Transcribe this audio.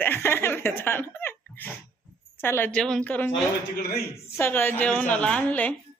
चला, जेवण करून घेऊ. तिकडे नाही. सगळं जेवणाला आणलंय.